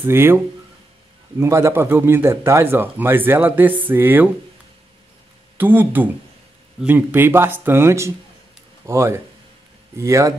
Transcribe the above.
Não vai dar para ver os mínimos detalhes, ó, mas ela desceu tudo. Limpei bastante, olha. E ela